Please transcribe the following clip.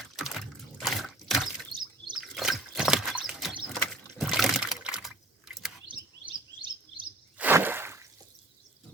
(no speech)